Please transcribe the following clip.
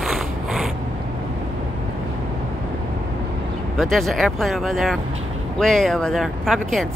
But there's an airplane over there, way over there. Probably can't.